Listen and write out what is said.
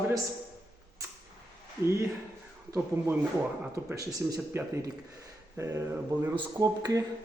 Адрес. І то, по-моєму, а то пише 75-й рік були розкопки.